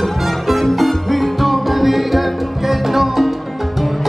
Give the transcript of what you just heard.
Y no me digan que no.